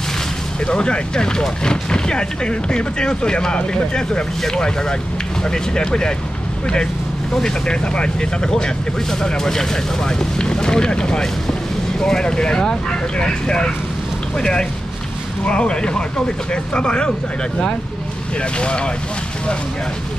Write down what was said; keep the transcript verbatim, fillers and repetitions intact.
会大个这这大，这这边边要整水盐嘛，边要整水盐，二个过来，来来，六块七块八块八块，九块十块三百，一个三十块尔，一个三十两块，这三百，三百块三百，二过来六块来，六块来七块，八块，拄啊好来，你看九块十块三百了，再来，来，这来无啊，吼，这物件。